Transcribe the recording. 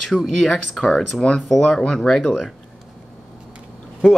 2 EX cards, one full art, one regular. Ooh,